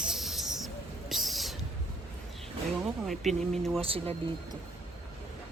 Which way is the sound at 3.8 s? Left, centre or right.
Centre.